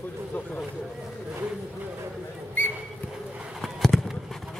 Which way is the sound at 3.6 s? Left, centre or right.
Centre.